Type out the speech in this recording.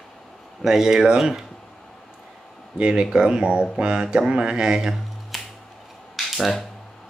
Đây dây lớn, dây này cỡ 1.2 ha. Đây.